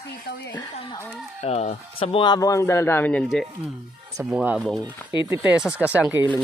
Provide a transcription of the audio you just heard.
Sitaw yan, sana all. Sa Bongabong ang dala namin yan, Je. Sa Bongabong. 80 pesos kasi ang kilo.